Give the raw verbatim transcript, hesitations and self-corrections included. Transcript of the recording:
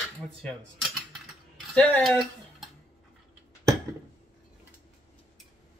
Let's see how this goes. Seth!